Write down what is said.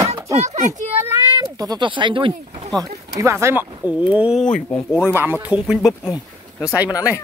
អូ ជាឡាន តតសែងទៅវិញអ៊ីវ៉ាសែងមកអូយបងប្អូនអើយវ៉ាមកធុងពេញបឹបហ្មងទៅសែងមកនេះ។